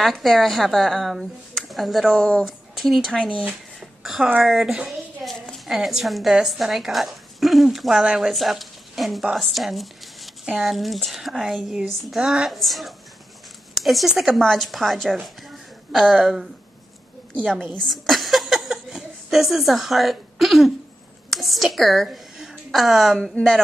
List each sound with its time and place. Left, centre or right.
0.0 s speech: centre
3.1 s speech: centre
4.0 s a woman's voice: centre
8.0 s a woman's voice: centre
8.3 s speech: centre
9.5 s a sound: centre
10.6 s speech: centre
14.4 s speech: centre
17.7 s a sound: centre
21.3 s speech: centre
21.7 s a sound: centre
22.7 s speech: centre